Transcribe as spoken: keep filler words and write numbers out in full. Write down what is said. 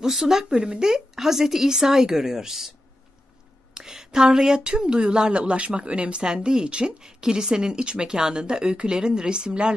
Bu sunak bölümünde Hazreti İsa'yı görüyoruz. Tanrı'ya tüm duyularla ulaşmak önemsendiği için kilisenin iç mekanında öykülerin resimlerle